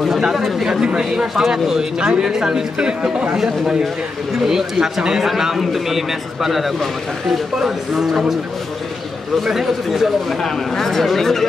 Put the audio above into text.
আচ্ছা ঠিক আছে, নাম তুমি মেসেজ পাঠিয়ে রাখো আমাকে।